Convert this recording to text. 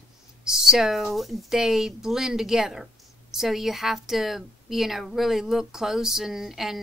So they blend together. So you have to, you know, really look close and